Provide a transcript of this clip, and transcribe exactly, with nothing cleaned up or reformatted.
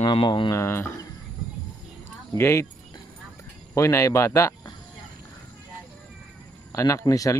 Nga mo ang uh, gate. Uy, naibata. Anak ni Sal.